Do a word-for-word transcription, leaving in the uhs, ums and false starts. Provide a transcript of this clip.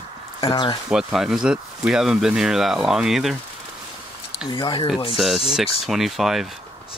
An hour. What time is it? We haven't been here that long either. We got here like It's uh, six twenty-five.